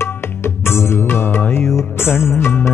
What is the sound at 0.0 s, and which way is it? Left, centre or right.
Music, left.